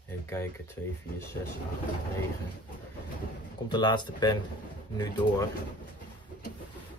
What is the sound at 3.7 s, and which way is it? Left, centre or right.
Speech, centre.